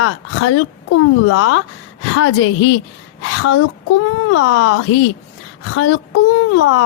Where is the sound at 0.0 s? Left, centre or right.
Left.